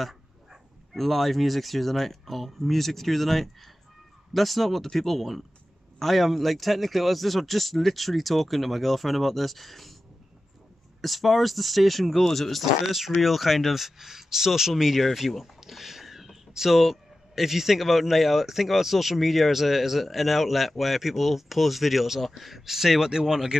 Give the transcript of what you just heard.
Live music through the night or music through the night. That's not what the people want. I am like, technically, I was just literally talking to my girlfriend about this. As far as the station goes, it was the first real kind of social media, if you will. So if you think about night out, think about social media as an outlet where people post videos or say what they want or give.